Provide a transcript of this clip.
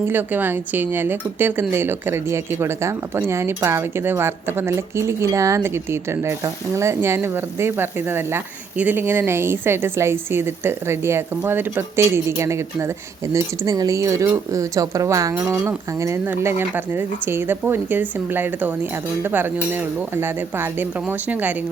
എന്തെങ്കിലുമൊക്കെ വാങ്ങിച്ചു കഴിഞ്ഞാൽ കുട്ടികൾക്ക് എന്തെങ്കിലുമൊക്കെ റെഡിയാക്കി കൊടുക്കാം. അപ്പോൾ ഞാൻ ഈ പാവയ്ക്കത് വറുത്തപ്പോൾ നല്ല കിലുകിലാന്ന് കിട്ടിയിട്ടുണ്ട് കേട്ടോ. ഞാൻ വെറുതെ പറയുന്നതല്ല, ഇതിലിങ്ങനെ നൈസായിട്ട് സ്ലൈസ് ചെയ്തിട്ട് റെഡിയാക്കുമ്പോൾ അതൊരു പ്രത്യേക രീതിക്കാണ് കിട്ടുന്നത്. എന്ന് വെച്ചിട്ട് നിങ്ങൾ ഈ ഒരു ചോപ്പർ വാങ്ങണമെന്നും അങ്ങനെയൊന്നുമല്ല ഞാൻ പറഞ്ഞത്. ഇത് ചെയ്തപ്പോൾ എനിക്കത് സിമ്പിളായിട്ട് തോന്നി, അതുകൊണ്ട് പറഞ്ഞു എന്നേ ഉള്ളൂ. അല്ലാതെ ഇപ്പോൾ ആരുടെയും പ്രൊമോഷനും കാര്യങ്ങളും.